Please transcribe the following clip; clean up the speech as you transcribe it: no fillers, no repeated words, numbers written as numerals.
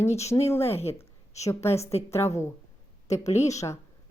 Нічний легіт, що пестить траву, тепліша.